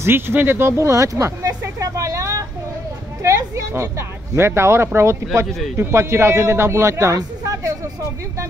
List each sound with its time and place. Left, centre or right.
0.0 s speech: right
1.6 s vehicle: right
3.2 s a woman's voice: right